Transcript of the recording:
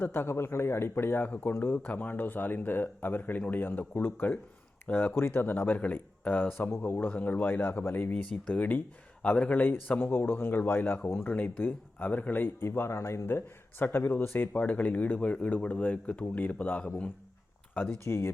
தகவல்களை அடிப்படையாக கொண்டு கமாண்டோ சாலிந்த அவர்களினுடைய அந்த குழுக்கள் குறித்த அந்த நபர்களை சமூக ஊடகங்கள் வாயிலாக வலை வீசி தேடி அவர்களை சமூக ஊடகங்கள் வாயிலாக ஒன்றிணைத்து அவர்களை இவ்வாறான இந்த சட்டவிரோத செயற்பாடுகளில் ஈடுபடுவதற்கு தூண்டியிருப்பதாகவும் அதிர்ச்சியை.